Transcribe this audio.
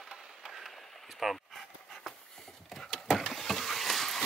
He's pumped.